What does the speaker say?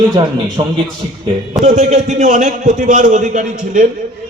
যাননি সঙ্গীত শিখতে। ছোট থেকে তিনি অনেক প্রতিভার অধিকারী ছিলেন।